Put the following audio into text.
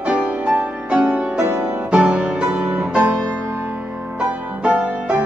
(no speech)